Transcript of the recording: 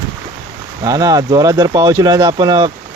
ना ना, जोरात जर पाऊस ना तर आपण.